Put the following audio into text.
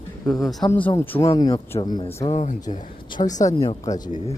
그 삼성 중앙역점에서 이제 철산역까지.